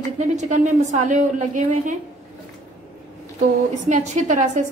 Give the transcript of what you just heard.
जितने भी चिकन में मसाले लगे हुए हैं तो इसमें अच्छी तरह से।